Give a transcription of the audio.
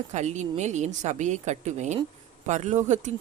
கல்லின் மேல் என் சபையை கட்டுவேன், பரலோகத்தின்.